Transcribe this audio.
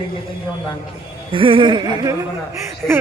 যেতেন, ওর নাম কি? আমি বলবো না। সেই।